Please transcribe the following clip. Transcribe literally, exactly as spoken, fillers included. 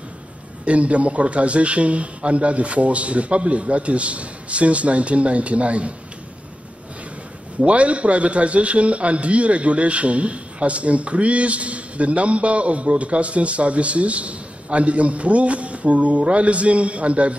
In democratization under the Fourth Republic, that is, since nineteen ninety-nine. While privatization and deregulation has increased the number of broadcasting services and improved pluralism and diversity,